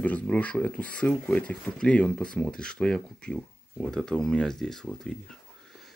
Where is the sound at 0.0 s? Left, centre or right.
Centre.